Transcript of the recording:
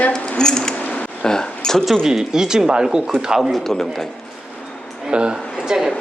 예, 저쪽이 이 집 말고 그 다음부터 명당이. 예. 그쪽에.